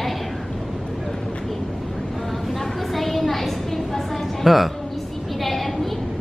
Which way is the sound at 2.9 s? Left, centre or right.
Centre.